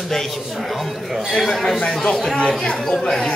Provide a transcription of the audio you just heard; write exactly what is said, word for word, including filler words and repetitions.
Een beetje onhandig. Nee, maar, maar mijn dochter die heeft dus die opleiding.